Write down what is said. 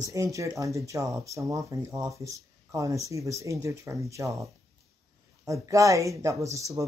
Was injured on the job. Someone from the office called and he was injured from the job. A guy that was a